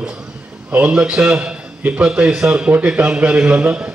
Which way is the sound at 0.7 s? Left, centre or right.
Centre.